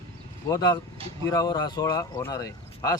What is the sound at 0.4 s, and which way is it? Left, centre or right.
Speech, centre.